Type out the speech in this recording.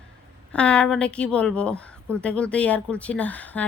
আর মানে কি বলবো, খুলতে খুলতেই আর খুলছি না। আর।